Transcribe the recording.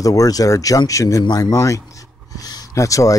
The words that are junctioned in my mind. That's how I